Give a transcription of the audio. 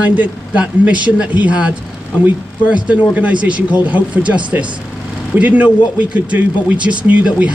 It, that mission that he had, and we birthed an organisation called Hope for Justice. We didn't know what we could do, but we just knew that we